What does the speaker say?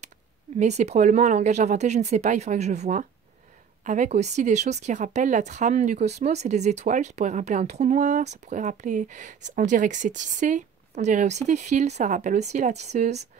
Mais c'est probablement un langage inventé, je ne sais pas, il faudrait que je voie. Avec aussi des choses qui rappellent la trame du cosmos et des étoiles. Ça pourrait rappeler un trou noir, ça pourrait rappeler... On dirait que c'est tissé, on dirait aussi des fils, ça rappelle aussi la tisseuse.